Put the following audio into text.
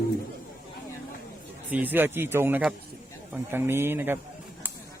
สีเสื้อจี้จงนะครับ ฝั่งทางนี้นะครับ